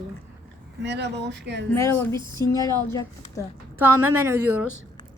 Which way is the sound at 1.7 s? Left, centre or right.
Centre.